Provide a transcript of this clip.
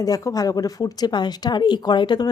দেখো ভালো করে ফুটছে পায়েসটা। আর এই কড়াইটা তোমরা